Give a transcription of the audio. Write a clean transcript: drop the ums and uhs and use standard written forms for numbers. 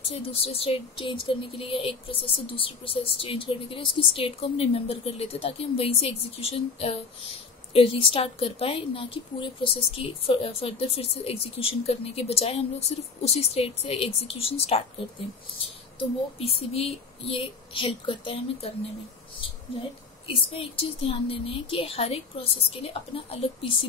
से दूसरे state change करने के लिए या एक प्रोसेस से दूसरे प्रोसेस चेंज करने के लिए उसकी स्टेट को हम रिमेंबर कर लेते हैं, ताकि हम वहीं से एग्जीक्यूशन रीस्टार्ट कर पाए, ना कि पूरे प्रोसेस की फर्दर फिर से एग्जीक्यूशन करने के बजाय हम लोग सिर्फ उसी स्टेट से एग्जीक्यूशन स्टार्ट करते हैं। तो वो पीसीबी ये हेल्प करता है हमें करने में, राइट। इसमें एक चीज़ ध्यान देना है कि हर एक प्रोसेस के लिए अपना अलग पीसीबी।